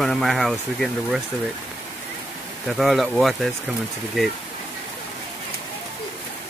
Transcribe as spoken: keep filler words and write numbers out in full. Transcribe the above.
Front of my house, we're getting the worst of it, because all that water is coming to the gate.